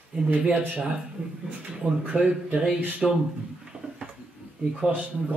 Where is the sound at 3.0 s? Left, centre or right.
Centre.